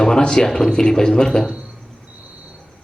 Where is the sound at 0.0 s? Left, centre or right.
Left.